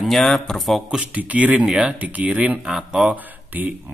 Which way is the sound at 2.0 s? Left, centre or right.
Right.